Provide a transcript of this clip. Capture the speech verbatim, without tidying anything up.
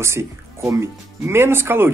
Você come menos calorias.